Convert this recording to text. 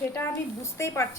সেটা আমি বুঝতেই পারছি।